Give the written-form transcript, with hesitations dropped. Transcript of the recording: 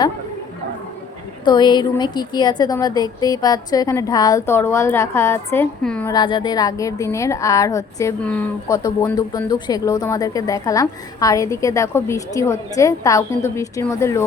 তো এই রুমে কি কি আছে তোমরা দেখতেই পাচ্ছ। এখানে ঢাল তরোয়াল রাখা আছে রাজাদের আগের দিনের, আর হচ্ছে কত বন্দুক টন্দুক সেগুলোও তোমাদেরকে দেখালাম। আর এদিকে দেখো বৃষ্টি হচ্ছে, তাও কিন্তু বৃষ্টির মধ্যে লোক।